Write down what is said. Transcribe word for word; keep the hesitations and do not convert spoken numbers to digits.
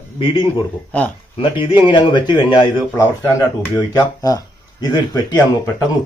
Beading കൊടുക്കും. ആ. എന്നിട്ട് ഇത് ഇങ്ങനെ അങ്ങ് വെച്ച് കഴിഞ്ഞാൽ ഇത് ഫ്ലവർ സ്റ്റാൻഡായിട്ട് ഉപയോഗിക്കാം. ആ. ഇതൊരു പെട്ടിയാകുമ്പോൾ പെട്ടെന്ന്.